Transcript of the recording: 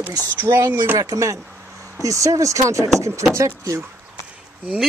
We strongly recommend. These service contracts can protect you.